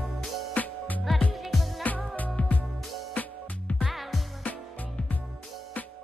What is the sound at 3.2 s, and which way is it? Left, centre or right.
Music, left.